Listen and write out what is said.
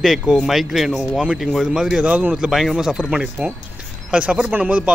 ஹெட்டேக்கோ, மைக்ரேனோ, வாமிட்டிங்கோ இது மாதிரி ஏதாவது ஒன்றுத்தில் பயங்கரமாக சஃபர் பண்ணியிருப்போம். அது சஃபர் பண்ணும்போது.